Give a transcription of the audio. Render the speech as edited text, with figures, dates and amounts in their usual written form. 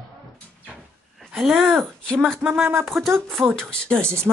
Hallo, hier macht Mama immer Produktfotos. Das ist